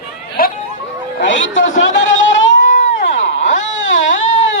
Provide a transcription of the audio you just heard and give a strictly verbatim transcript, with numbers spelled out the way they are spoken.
రైతు సోదరులారా, ఆ, ఆ.